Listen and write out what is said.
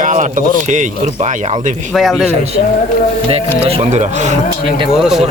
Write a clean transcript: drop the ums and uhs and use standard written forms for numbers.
কালারটা তো সেই। ওরে ভাই, আল দেবে। ভাই, আল দেবে। দেখেন দর্শক, বন্ধুরা, শিংটা কত বড়।